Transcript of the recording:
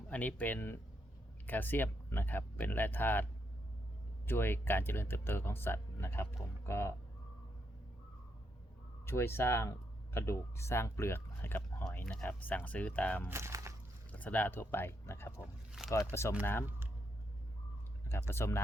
อันนี้เป็น แคลเซียมนะครับ เป็นแร่ธาตุ ช่วยการเจริญเติบโตของสัตว์นะครับ ผมก็ ช่วยสร้างกระดูกสร้างเปลือกให้กับหอยนะครับ สั่งซื้อตาม ลาซาด้าทั่วไปนะครับ ผมก็ผสมน้ำ นะครับผสมน้ำ